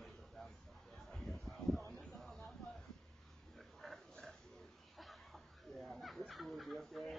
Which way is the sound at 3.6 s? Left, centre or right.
Centre.